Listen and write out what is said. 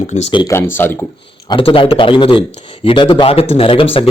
നമുക്ക് നിസ്കരിക്കാൻ സാധിക്കും. അടുത്തതായിട്ട് പറയുന്നത് ഇടത് ഭാഗത്ത് നരകം.